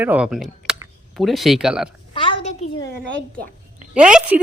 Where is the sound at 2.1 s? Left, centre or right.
Centre.